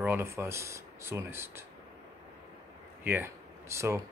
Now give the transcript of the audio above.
All of us soonest. Yeah, so.